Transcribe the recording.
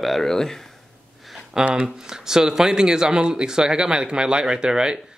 Bad, really. So the funny thing is, I got my light right there, right?